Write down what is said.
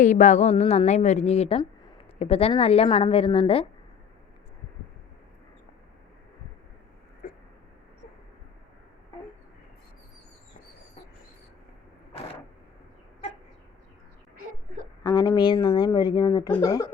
ഈ ഭാഗം ഒന്ന് നന്നായി മൊരിഞ്ഞ് കിട്ടും. ഇപ്പോൾ തന്നെ നല്ല മണം വരുന്നുണ്ട്. അങ്ങനെ മീൻ നന്നായി മൊരിഞ്ഞ് വന്നിട്ടുണ്ട്.